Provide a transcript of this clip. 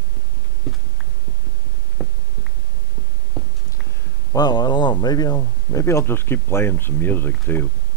Well, I don't know. Maybe I'll just keep playing some music too.